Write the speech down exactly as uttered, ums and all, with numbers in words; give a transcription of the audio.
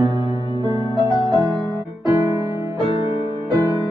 (no speech)